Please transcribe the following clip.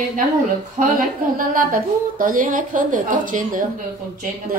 Đã lâu là khơi lấy con. Là tại phú tao chỉ lấy khơi được tao trên được. Được còn trên.